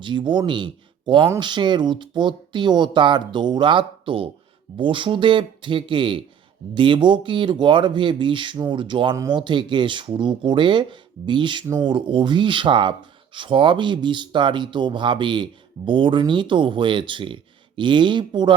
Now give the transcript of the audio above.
জীবনী, কংসের উৎপত্তি ও তার দৌরাত্ম্য, বসুদেব থেকে দেবকীর গর্ভে বিষ্ণুর জন্ম থেকে শুরু করে বিষ্ণুর অভিশাপ সবই বিস্তারিতভাবে বর্ণিত হয়েছে। এই পুরাণ।